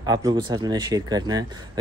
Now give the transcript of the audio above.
आप लोगों के साथ मैंने शेयर करना है।